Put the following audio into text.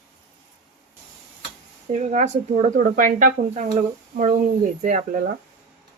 हे बघा, असं थोडं थोडं पाणी टाकून चांगलं मळवून घ्यायचं आहे आपल्याला.